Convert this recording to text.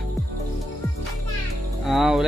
ওলাই।